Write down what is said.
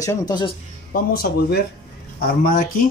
Entonces vamos a volver a armar aquí.